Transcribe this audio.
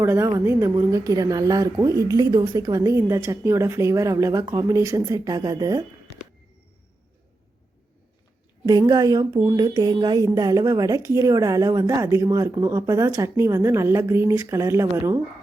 தான் வந்து இந்த முருங்கைக்கீரை நல்லாயிருக்கும். இட்லி தோசைக்கு வந்து இந்த சட்னியோட ஃப்ளேவர் அவ்வளோவா காம்பினேஷன் செட் ஆகாது. வெங்காயம், பூண்டு, தேங்காய் இந்த அளவை விட கீரையோட அளவு வந்து அதிகமாக இருக்கணும். அப்போ தான் சட்னி வந்து நல்லா க்ரீனிஷ் கலரில் வரும்.